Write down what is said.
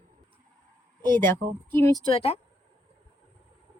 এই দেখো কি মিষ্টু এটা।